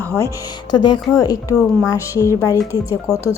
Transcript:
হয়। তো দেখো একটু মাসির বাড়িতে যে কত।